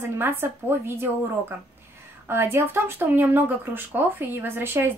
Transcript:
Заниматься по видеоурокам. Дело в том, что у меня много кружков, и возвращаясь